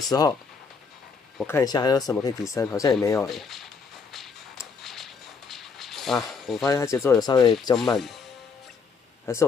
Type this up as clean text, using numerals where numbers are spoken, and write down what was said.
时候，我看一下还有什么可以提升，好像也没有哎。啊，我发现它节奏有稍微比较慢，还是。